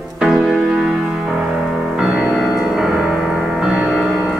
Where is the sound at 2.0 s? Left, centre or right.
Centre.